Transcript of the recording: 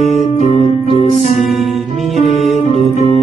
دو دو سي مي ري دو دو.